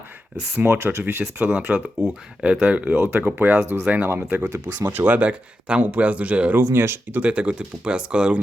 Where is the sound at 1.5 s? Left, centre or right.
Right.